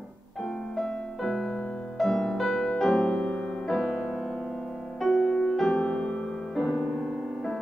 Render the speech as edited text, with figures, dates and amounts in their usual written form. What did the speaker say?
(no speech)